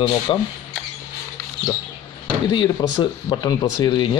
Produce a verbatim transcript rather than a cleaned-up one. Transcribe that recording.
നോക്കാം. ഇതാ, ഇത് ഈ ഒരു press button press ചെയ്ത് കഴിഞ്ഞാൽ.